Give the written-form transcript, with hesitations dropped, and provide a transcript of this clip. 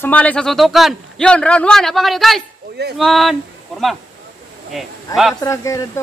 Sumali sa suntukan. Yun, round 1. Abangan nyo, guys. Oh, yes. 1. Forma. Okay. Box. Ay, atras kayo dito.